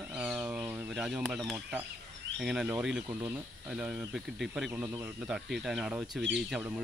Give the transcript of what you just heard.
രാജവെമ്പാലയുടെ മുട്ട ഇങ്ങനെ ലോറിയിൽ കൊണ്ടുവന്ന് ടിപ്പറിൽ കൊണ്ടുവന്ന് തട്ടിയിട്ട് അതിനെ അടവച്ച് വിരിയിച്ച് അവിടെ.